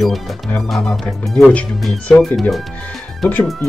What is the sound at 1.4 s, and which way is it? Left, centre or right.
Speech, centre.